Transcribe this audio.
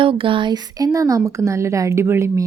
Hello guys, എന്നാൽ നമുക്ക് നല്ലൊരു അടിപൊളി മീൻ.